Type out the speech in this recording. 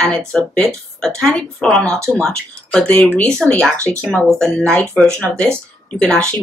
And it's a tiny bit floral, not too much, but they recently actually came out with a night version of this. You can actually